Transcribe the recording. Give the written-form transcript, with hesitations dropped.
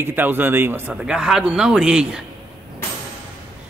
Que tá usando aí, moçada, agarrado na orelha.